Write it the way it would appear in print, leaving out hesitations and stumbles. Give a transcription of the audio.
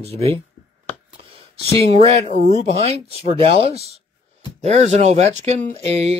To be. Seeing red, Roope Hintz for Dallas. There's an Ovechkin, a